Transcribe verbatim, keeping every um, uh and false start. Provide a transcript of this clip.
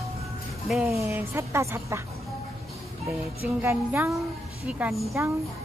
네, 샀다 샀다. 네, 진간장, 씨간장.